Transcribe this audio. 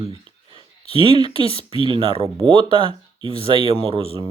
Тільки спільна робота і взаєморозуміння.